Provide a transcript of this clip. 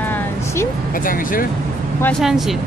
화장실? 화장실.